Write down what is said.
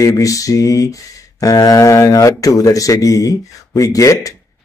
ABC 2, that is AD, we get.